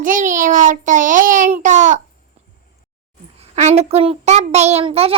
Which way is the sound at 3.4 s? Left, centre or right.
Right.